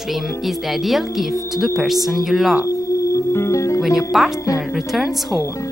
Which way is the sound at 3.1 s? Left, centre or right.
Left.